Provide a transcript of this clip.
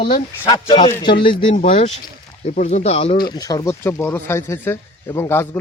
বললেন 47 দিন বয়স। এ পর্যন্ত আলুর সর্বোচ্চ বড় সাইজ হয়েছে এবং গাছগুলো।